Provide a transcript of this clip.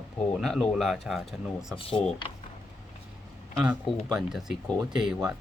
Sabbo naḷorājā janosabho, āgū pañcasikho ceva,